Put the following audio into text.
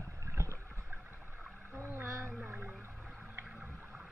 Oo nga, ang dami.